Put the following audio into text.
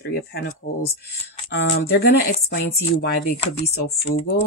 Three of Pentacles. They're going to explain to you why they could be so frugal.